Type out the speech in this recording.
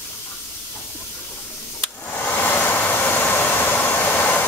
(no speech)